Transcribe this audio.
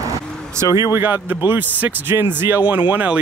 So here we got the blue 6 Gen ZL1 1LE.